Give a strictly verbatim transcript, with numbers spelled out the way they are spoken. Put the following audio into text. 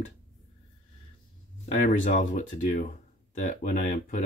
I am resolved what to do, that when I am put